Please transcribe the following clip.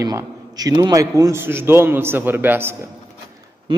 Ci numai cu însuși Domnul să vorbească.